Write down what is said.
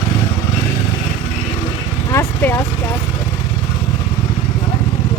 আস্তে আস্তে আস্তে।